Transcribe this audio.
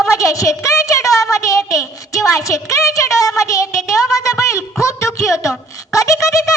माझ्या शेतकऱ्याच्या डोळ्यामध्ये येते. जेव्हा शेतकऱ्याच्या डोळ्यामध्ये येते, तेव्हा माझा बैल खूप दुखी होतो. कधी कधी तर.